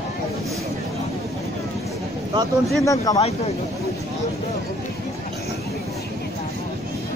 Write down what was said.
ꯇꯥꯇꯣꯟꯁꯤ ꯅꯪ ꯀꯃꯥꯏꯅ ꯇꯧꯔꯤꯅꯣ?